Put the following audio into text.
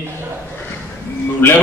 Leb.